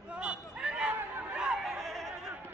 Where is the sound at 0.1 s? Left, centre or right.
Centre.